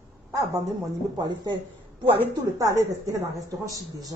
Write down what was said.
Pas abandonner mon immeuble pour aller tout le temps aller rester dans un restaurant chic des gens.